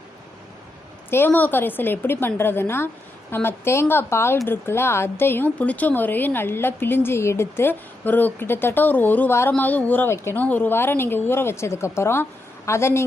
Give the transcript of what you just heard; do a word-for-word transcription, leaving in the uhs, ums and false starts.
தேமோர் கரைசல் எப்படி பண்ணுறதுன்னா, நம்ம தேங்காய் பால் இருக்குல்ல, அதையும் புளிச்ச மோரையும் நல்லா பிழிஞ்சு எடுத்து ஒரு கிட்டத்தட்ட ஒரு ஒரு வாரமாவது ஊற வைக்கணும். ஒரு வாரம் நீங்கள் ஊற வச்சதுக்கப்புறம் அதை நீங்கள்.